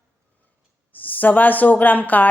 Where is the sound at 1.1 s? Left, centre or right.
Left.